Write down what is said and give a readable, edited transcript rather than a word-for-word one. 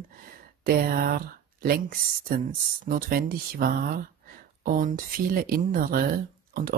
der längstens notwendig war und viele innere und